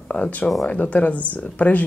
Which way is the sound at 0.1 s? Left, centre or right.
Left.